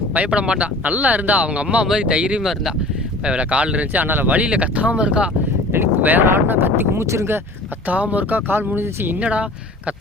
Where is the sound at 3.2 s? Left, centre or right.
Right.